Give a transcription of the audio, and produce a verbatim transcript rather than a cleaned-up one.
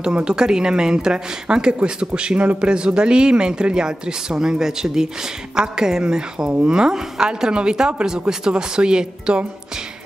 Molto carine, mentre anche questo cuscino l'ho preso da lì, mentre gli altri sono invece di acca e emme Home. Altra novità, ho preso questo vassoietto.